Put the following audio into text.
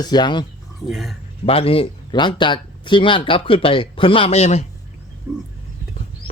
เสียง เนี่ย บาดนี้หลังจากทีมงานกลับขึ้นไป เพิ่นมาไหมไหม